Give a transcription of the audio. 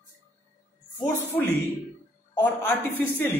Forcefully or artificially.